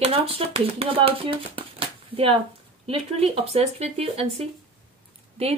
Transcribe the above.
Cannot stop thinking about you. They are literally obsessed with you, and see, they